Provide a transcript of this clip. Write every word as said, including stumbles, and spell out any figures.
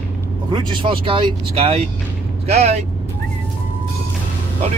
Groetjes van Sky. Sky. Sky.